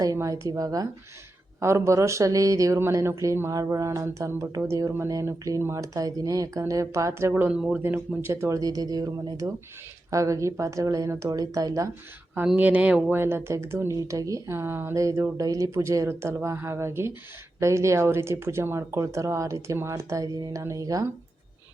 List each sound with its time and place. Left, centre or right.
0.2 s speech: right
1.6 s speech: right
7.4 s speech: centre
7.8 s speech: right
8.3 s speech: right
12.5 s speech: centre
13.1 s speech: right
13.9 s speech: right
14.5 s speech: right